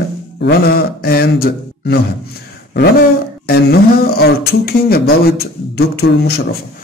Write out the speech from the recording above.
Rana and Noha. Rana and Noha are talking about Dr. مشرفة.